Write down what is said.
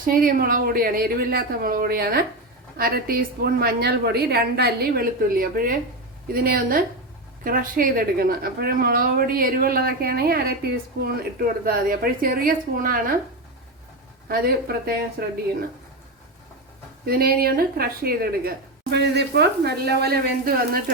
കാശ്മീരി മുളക് പൊടിയാണ്, എരിവില്ലാത്ത മുളക് പൊടിയാണ്. 1/2 ടീസ്പൂൺ മഞ്ഞൾപ്പൊടി, 2 അല്ലി വെളുത്തുള്ളി. അപ്പോൾ ഇതിനെ ഒന്ന് ക്രഷ് ചെയ്തെടുക്കണം. അപ്പോൾ മുളക് പൊടി എരിവുള്ളതൊക്കെ ആണെങ്കിൽ 1/2 ടീസ്പൂൺ ഇട്ട് കൊടുത്താൽ മതി. അപ്പോൾ ചെറിയ സ്പൂണാണ്, അത് പ്രത്യേകം ശ്രദ്ധിക്കണം. ഇതിനെ ഇനി ഒന്ന് ക്രഷ് ചെയ്തെടുക്കുക. അപ്പോൾ ഇതിപ്പോൾ നല്ലപോലെ വെന്ത് വന്നിട്ടുണ്ട്.